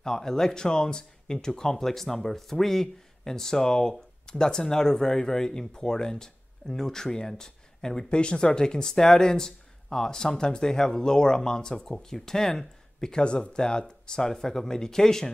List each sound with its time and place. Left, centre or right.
0.0 s speech: centre
8.2 s speech: left